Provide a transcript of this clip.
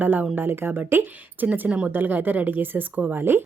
అలా ఉండాలి కాబట్టి చిన్న చిన్న ముద్దలుగా అయితే రెడీ చేసేసుకోవాలి.